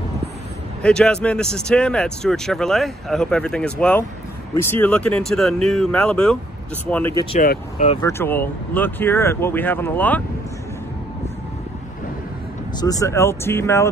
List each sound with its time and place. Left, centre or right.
0.8 s speech: centre
7.3 s speech: left
8.0 s speech: centre
12.8 s speech: centre